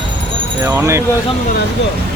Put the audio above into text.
অনেক।